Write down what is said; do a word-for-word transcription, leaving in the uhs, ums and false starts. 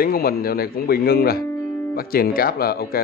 Tiếng của mình giờ này cũng bị ngưng rồi, bắt truyền cáp là ok.